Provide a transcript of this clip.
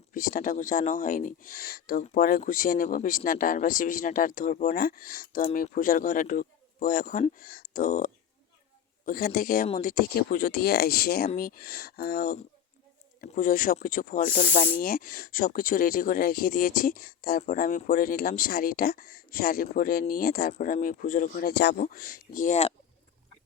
বিছনাটা গুছানো হয়নি, তো পরে গুছিয়ে নেব বিছনাটা, আর বাসি বিছনাটা আর ধরবো না। তো আমি পূজার ঘরে ঢুকবো এখন। তো ওইখান থেকে মন্দির থেকে পুজো দিয়ে এসে আমি পুজোর সব কিছু ফল টল বানিয়ে সব কিছু রেডি করে রেখে দিয়েছি। তারপর আমি পরে নিলাম শাড়িটা। শাড়ি পরে নিয়ে তারপর আমি পুজোর ঘরে যাব, গিয়ে।